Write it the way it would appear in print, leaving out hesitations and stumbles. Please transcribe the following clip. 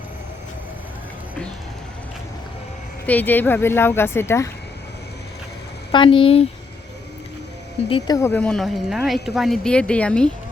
তো এই যে এইভাবে লাউ গাছ, এটা পানি দিতে হবে মনে হয় না, একটু পানি দিয়ে দিই আমি।